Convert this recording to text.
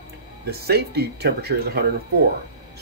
The safety temperature is 104.